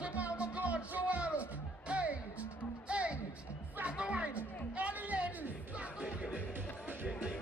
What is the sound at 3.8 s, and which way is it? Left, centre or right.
Speech, right.